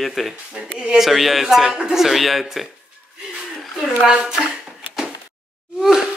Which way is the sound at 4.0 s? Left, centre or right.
Centre.